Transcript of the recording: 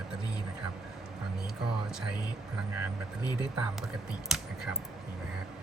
ตเตอรี่นะครับ ตอนนี้ก็ใช้พลังงานแบตเตอรี่ได้ตามปกตินะครับนี่นะฮะ